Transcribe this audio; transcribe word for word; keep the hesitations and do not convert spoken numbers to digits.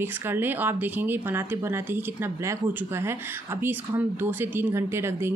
Mix कर लें और आप देखेंगे बनाते बनाते ही कितना ब्लैक हो चुका है। अभी इसको हम दो से तीन घंटे रख देंगे।